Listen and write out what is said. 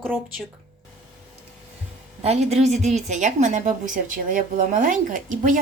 Кропчик. Далі, друзі, дивіться, як мене бабуся вчила. Я була маленька і боялася.